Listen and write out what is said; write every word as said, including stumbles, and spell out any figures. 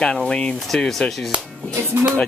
Kind of leans too, so she's It's moving.